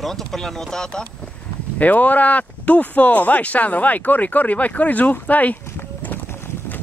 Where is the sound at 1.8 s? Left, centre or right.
Left.